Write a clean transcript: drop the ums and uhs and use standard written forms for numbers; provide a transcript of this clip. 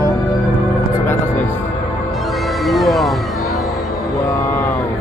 Sampai atas guys. Wow. Wow.